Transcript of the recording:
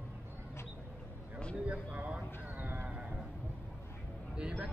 เดี๋ยวนี้จะสอน ตีแบ็ค